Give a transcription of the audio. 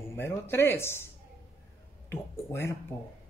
Número 3. Tu cuerpo.